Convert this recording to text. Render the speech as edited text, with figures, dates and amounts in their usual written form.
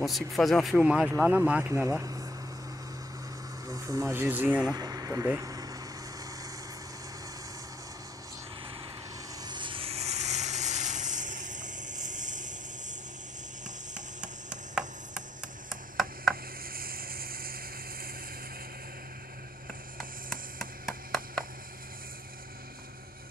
Consigo fazer uma filmagem lá na máquina lá. Uma filmagemzinha lá também.